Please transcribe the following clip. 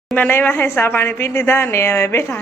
મહેમાન આવ્યા હે, ચા પાણી પી લીધા ને હવે બેઠા.